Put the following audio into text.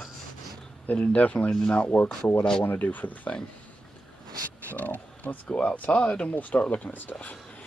They definitely do not work for what I want to do for the thing. So let's go outside and we'll start looking at stuff.